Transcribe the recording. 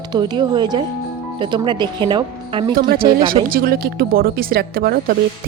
তৈরিও হয়ে যায়। তো তোমরা দেখে নাও আমি। তোমরা চাইলে সবজিগুলোকে একটু বড় পিস রাখতে পারো, তবে এর